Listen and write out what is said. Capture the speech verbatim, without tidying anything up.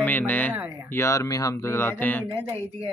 महीने ग्यारहवीं हम दिलाते हैं।